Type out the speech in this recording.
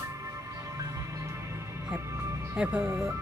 Have a.